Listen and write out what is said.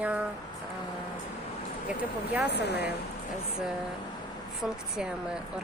Яке пов'язане з функціями.